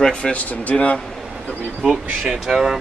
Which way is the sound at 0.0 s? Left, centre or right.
Centre.